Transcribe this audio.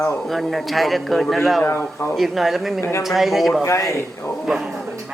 เงินน่ะใช้แล้วเกินนะเรา อีกหน่อยแล้วไม่มีเงินใช้นะจะบอกให้ โอ้ บอก